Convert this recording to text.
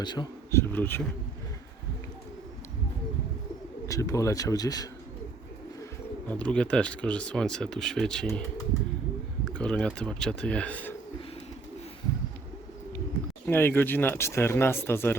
Poleciał? Czy wrócił? Czy poleciał gdzieś? No drugie też, tylko że słońce tu świeci. Koroniaty babciaty jest. No i godzina 14:00.